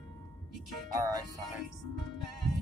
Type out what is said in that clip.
Alright, fine.